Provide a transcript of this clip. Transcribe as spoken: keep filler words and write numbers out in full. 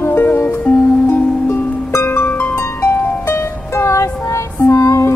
(no speech)